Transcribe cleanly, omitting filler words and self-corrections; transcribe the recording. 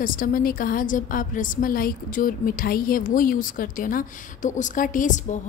Customer ने कहा जब आप रसमलाई जो मिठाई है वो यूज़ करते हो ना तो उसका टेस्ट बहुत।